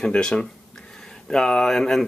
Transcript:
Condition. And